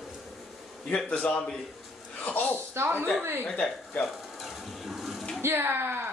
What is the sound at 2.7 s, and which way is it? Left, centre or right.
Speech, right.